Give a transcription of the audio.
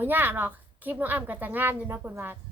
บ่ยากหรอกคลิปน้องอ้ำก็จะงามอยู่เนาะเพิ่นว่า